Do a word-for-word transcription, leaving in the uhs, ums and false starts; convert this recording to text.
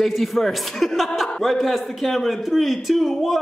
Safety first. Right past the camera in three, two, one.